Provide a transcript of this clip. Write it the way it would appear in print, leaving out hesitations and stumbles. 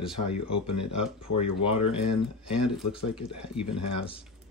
Is how you open it up, pour your water in, and it looks like it even has